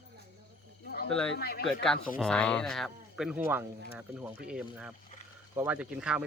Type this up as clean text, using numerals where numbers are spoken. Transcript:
ก็เลยเกิดการสงสัยนะครับ เป็นห่วงนะครับเป็นห่วงพี่เอ็มนะครับ เพราะว่าจะกินข้าวไม่